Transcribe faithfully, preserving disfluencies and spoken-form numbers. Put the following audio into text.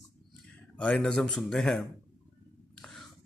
आए नज़म सुनते हैं।